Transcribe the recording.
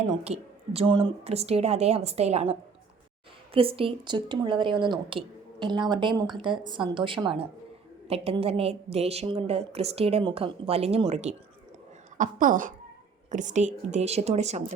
നോക്കി. ജോണും ക്രിസ്റ്റിയുടെ അതേ അവസ്ഥയിലാണ്. ക്രിസ്റ്റി ചുറ്റുമുള്ളവരെ ഒന്ന് നോക്കി. എല്ലാവരുടെയും മുഖത്ത് സന്തോഷമാണ്. പെട്ടെന്ന് തന്നെ ദേഷ്യം കൊണ്ട് ക്രിസ്റ്റിയുടെ മുഖം വലിഞ്ഞു മുറുകി. അപ്പാ! ക്രിസ്റ്റി ദേഷ്യത്തോടെ ശബ്ദം.